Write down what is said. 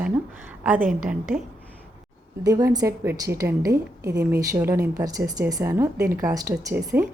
అదేంటంటే దివాన్ set bedsheet అండి. ఇది మీషోలో నేను పర్చేస్ చేశాను. దీని కాస్ట్ వచ్చేసి